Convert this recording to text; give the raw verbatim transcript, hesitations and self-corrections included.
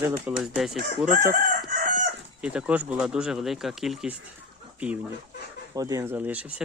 Вилупилось десять курочок, і також була дуже велика кількість півнів. Один залишився.